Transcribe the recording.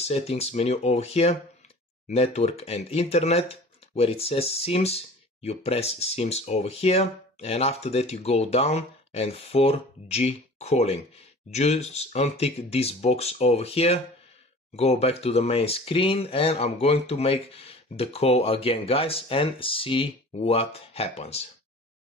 Settings menu over here, network and internet, where it says SIMs, you press SIMs over here, and after that you go down and 4G calling. Just untick this box over here, go back to the main screen, and I'm going to make the call again, guys, and see what happens.